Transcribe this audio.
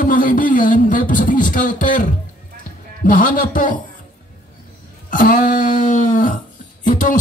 Mga kaibigan, dahil po sa ating scouter, nahanap po itong